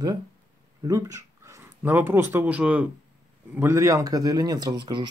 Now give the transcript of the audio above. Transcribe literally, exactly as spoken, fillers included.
Да? Любишь? На вопрос того же, валерьянка это или нет, сразу скажу,